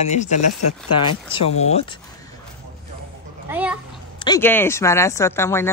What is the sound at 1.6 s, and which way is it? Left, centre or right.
Speech, centre.